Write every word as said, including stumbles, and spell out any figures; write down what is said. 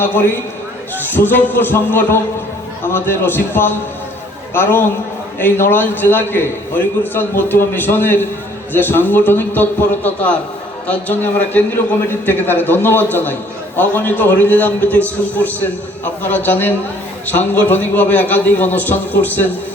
করি সুযোগ্য সংগঠক আমাদের অসীম পাল, কারণ এই নড়াইল জেলাকে হরিগুরুচাঁদ মতুয়া মিশনের যে সাংগঠনিক তৎপরতা তার তার জন্য আমরা কেন্দ্রীয় কমিটির থেকে তাকে ধন্যবাদ জানাই। অগণিত হরিলীলামৃত স্কুল করছেন, আপনারা জানেন, সাংগঠনিকভাবে একাধিক অনুষ্ঠান করছেন।